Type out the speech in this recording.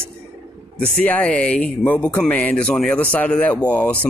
The CIA Mobile Command is on the other side of that wall.